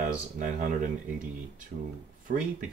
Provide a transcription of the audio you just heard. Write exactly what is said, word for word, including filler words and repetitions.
Has nine hundred eighty-two free.